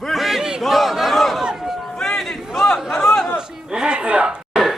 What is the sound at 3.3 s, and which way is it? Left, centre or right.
Chatter, centre.